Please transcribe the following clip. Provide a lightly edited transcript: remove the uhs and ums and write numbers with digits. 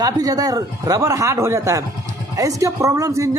काफ़ी ज़्यादा rubber hard हो जाता है। इसके प्रॉब्लम से इंजन।